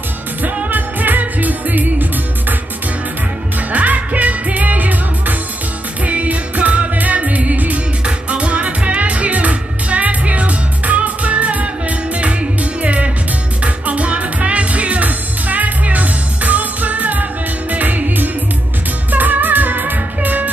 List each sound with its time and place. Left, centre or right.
0.4 s music: right
3.7 s music: right